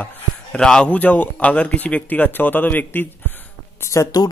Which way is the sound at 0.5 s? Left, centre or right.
Centre.